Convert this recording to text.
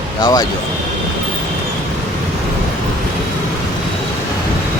જવા જો.